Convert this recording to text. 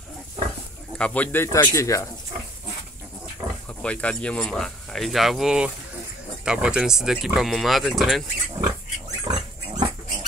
Acabou de deitar aqui já. A coitadinha mamar. Aí já vou tá botando isso daqui pra mamar, tá entendendo?